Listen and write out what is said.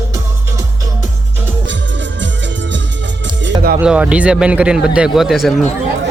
તો આમ તો ડીજે બંધ કરીને બધા ગોતે છે એમનું.